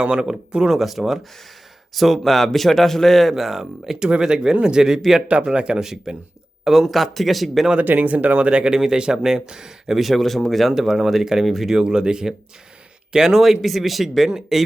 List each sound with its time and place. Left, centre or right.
0.0 s speech: right
0.8 s speech: centre
3.3 s speech: centre
5.8 s speech: centre
7.9 s speech: right
8.4 s speech: right; by 11.8 s centre
11.8 s speech: centre